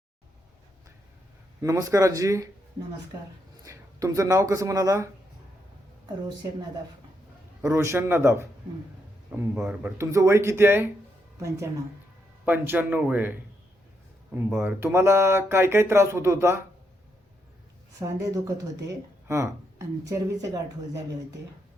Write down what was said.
नमस्कार आजी. नमस्कार. तुमचं नाव कसं म्हणाला? रोशन नदाफ. रोशन नदाफ. हं. बरं बरं तुमचं वय किती आहे? 95. 95 वय आहे. बरं, तुम्हाला काय काय त्रास होत होता? सांधे दुखत होते आणि चरबीचे गाठ झाले होते.